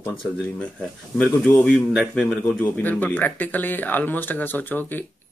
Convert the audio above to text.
Open surgery में है। मेरे को जो अभी नेट में मेरे को जो ओपिनियन मिली है। प्रैक्टिकली ऑलमोस्ट अगर सोचो कि।